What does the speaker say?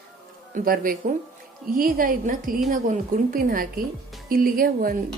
ಬರಬೇಕು. ಈಗ ಇದನ್ನ ಕ್ಲೀನಾಗಿ ಒಂದು ಗುಂಪಿನ ಹಾಕಿ ಇಲ್ಲಿಗೆ ಒಂದು.